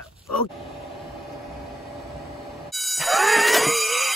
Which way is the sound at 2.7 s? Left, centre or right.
Centre.